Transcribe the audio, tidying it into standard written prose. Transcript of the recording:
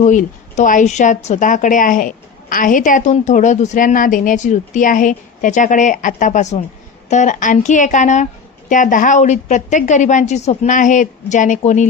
होईल. तो आयुष्यात स्वतःकडे आहे आहे त्यातून थोडं दुसऱ्यांना देण्याची वृत्ती आहे त्याच्याकडे आत्तापासून. तर आणखी एकानं, त्या 10 ओळीत प्रत्येक गरिबांची स्वप्न आहेत, ज्याने कोणी.